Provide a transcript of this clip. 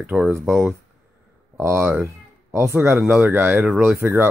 Torres both. Also got another guy. I had to really figure out